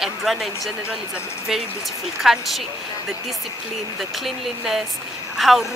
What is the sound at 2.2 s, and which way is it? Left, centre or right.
Speech, centre.